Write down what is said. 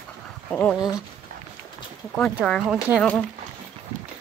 We going to our hotel.